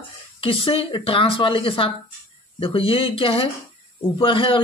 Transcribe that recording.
किससे, ट्रांस वाले के साथ। देखो ये क्या है, ऊपर है और।